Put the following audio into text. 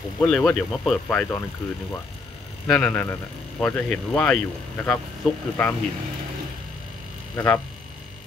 ผมก็เลยว่าเดี๋ยวมาเปิดไฟตอนกลางคืนดีกว่า นั่นๆๆพอจะเห็นว่ายอยู่นะครับ ซุกอยู่ตามหิน นะครับ